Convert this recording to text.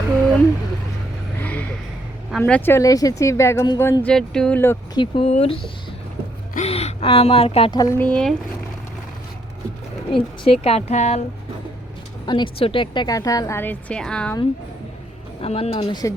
আমরা চলে এসেছি বেগমগঞ্জ টু লক্ষ্মীপুর আমার কাঁঠাল নিয়ে। ইচ্ছে কাঁঠাল, অনেক ছোট একটা কাঁঠাল, আর হচ্ছে আম আমার ননসের।